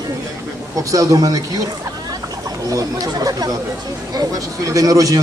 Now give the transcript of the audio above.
По псевдо у мене К'ют. От, ну що розказати. По-перше, сьогодні день народження.